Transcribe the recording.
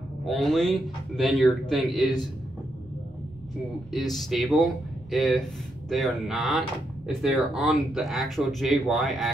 only, then your thing is stable. If they are not, if they are on the actual JY.